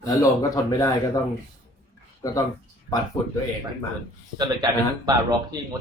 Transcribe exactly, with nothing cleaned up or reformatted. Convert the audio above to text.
แล้วโรมก็ทนไม่ได้ก็ต้อง ก็ต้องปัดฝุ่นตัวเองขึ้นมา ก็เลยกลายเป็นยุคบาโรกที่งด